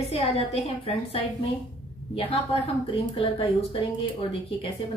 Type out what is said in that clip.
से आ जाते हैं फ्रंट साइड में। यहाँ पर हम क्रीम कलर का यूज करेंगे और देखिए कैसे।